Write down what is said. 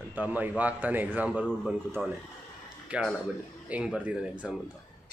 ನನ್ನ ತಮ್ಮ ಇವಾಗ ತಾನೇ ಎಕ್ಸಾಮ್ ಬರ್ದ್ಬಿಟ್ಟು ಬಂದು ಕೂತವನೆ. ಕೇಳೋಣ ಬನ್ನಿ ಹೆಂಗೆ ಬರ್ದಿದ್ದಾನೆ ಎಕ್ಸಾಮ್ ಅಂತ.